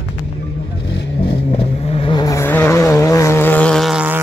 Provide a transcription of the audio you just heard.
(no speech)